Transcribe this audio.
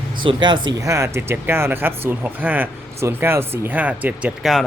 0945779 นะครับ 065 0945779